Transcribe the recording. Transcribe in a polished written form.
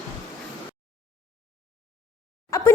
അപ്പോൾ.